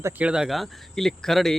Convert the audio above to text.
ಅಂತ ಕೇಳಿದಾಗ ಇಲ್ಲಿ ಕರಡಿ.